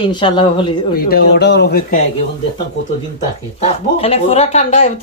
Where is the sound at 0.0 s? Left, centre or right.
Centre.